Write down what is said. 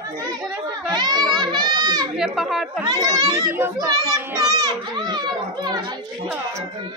इधर से गए थे पहाड़ पर। वीडियो कर रहे हैं।